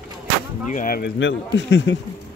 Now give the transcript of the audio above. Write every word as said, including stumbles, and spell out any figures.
You gonna have his milk.